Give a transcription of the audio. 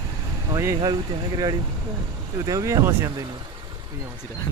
अँ यही खै उ त्यहाँ गाडी ऊ त्यहाँ यहाँ बसिहाल्दैन, यहाँ बसिरह।